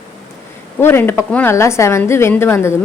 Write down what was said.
ரெண்டு பக்கமும் நல்லா செவந்து வெந்து வந்ததுமே.